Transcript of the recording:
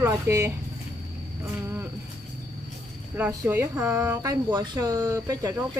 Là chị là sửa cái bùa sơ bây giờ rau.